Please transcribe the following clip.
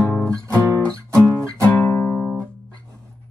(no speech)